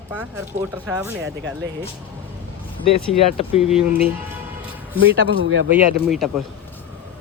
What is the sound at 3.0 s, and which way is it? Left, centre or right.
Speech, centre.